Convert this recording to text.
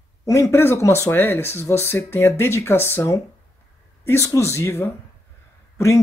Uma empresa como a Solélices, você tem a dedicação exclusiva para o